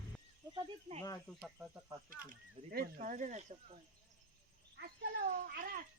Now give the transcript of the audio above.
तो कधीच नाही. नाही, तो सकाळचा खातच नाही, घरी पण नाही. असतलो आरास.